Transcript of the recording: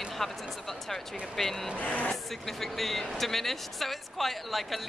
Inhabitants of that territory have been significantly diminished, so it's quite like a